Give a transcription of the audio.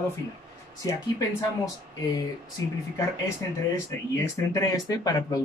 Final. Si aquí pensamos simplificar este entre este y este entre este para producir